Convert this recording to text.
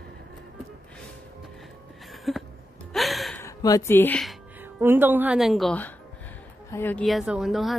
맞지? 운동하는 거. 여기에서 운동하는.